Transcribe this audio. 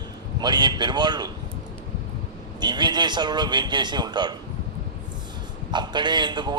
మరి ఈ పెరుమాళ్ళు దివ్య దేశాలలో వేంచేసి ఉంటాడు. అక్కడే ఎందుకు?